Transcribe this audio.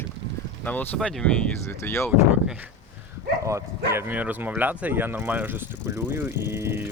На велосипеді вмію їздити, йоу, чуваки. От, я вмію розмовляти, я нормально жестикулюю і.